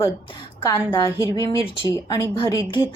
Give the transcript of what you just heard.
कांदा, हिरवी मिरची आणि भरीत घेतलं.